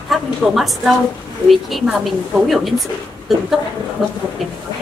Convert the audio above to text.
Tháp nhu cầu Maslow, bởi vì khi mà mình thấu hiểu nhân sự từng cấp bậc một để mình có thể.